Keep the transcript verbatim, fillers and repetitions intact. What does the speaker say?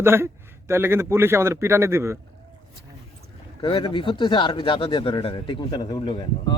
দেয় তাহলে কিন্তু পুলিশ আমাদের পিটানি দিবে। তবে এটা বিপদ তো আর একটু যাতা দিয়ে তোর এটা ঠিক মতো না উঠলো কেন?